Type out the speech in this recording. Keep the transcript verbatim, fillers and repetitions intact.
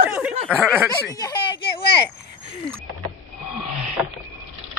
Making your hair get wet.